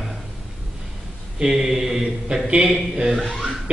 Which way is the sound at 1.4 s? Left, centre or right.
Centre.